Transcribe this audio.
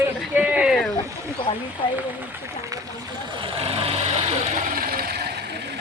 इतके क्वालिफाई.